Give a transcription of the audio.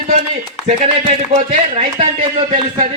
Secretary పోతే రైతు అంటే ఏందో తెలుస్తుంది.